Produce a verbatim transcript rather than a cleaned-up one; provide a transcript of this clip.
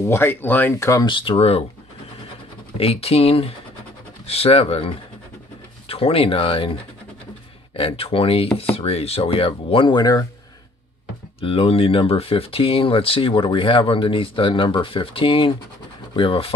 White line comes through. eighteen, seven, twenty-nine, and twenty-three. So we have one winner, lonely number fifteen. Let's see, what do we have underneath the number fifteen? We have a